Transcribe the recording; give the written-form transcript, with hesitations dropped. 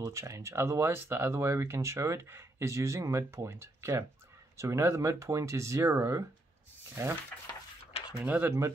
Will change. Otherwise, the other way we can show it is using midpoint. Okay, so we know the midpoint is 0. Okay, so we know that